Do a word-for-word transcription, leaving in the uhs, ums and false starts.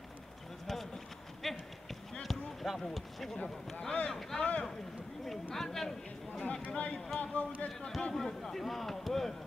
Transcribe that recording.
Bravo, sigur, bă. Dacă n-ai intrat, bă, unde ești?